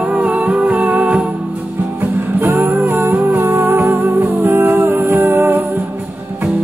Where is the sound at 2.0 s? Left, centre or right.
Right.